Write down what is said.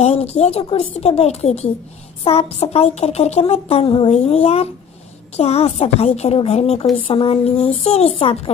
बहन की है जो कुर्सी पे बैठती थी। साफ सफाई कर करके मैं तंग हो गई हूँ यार। क्या सफाई करूँ, घर में कोई सामान नहीं है, इसे भी साफ कर।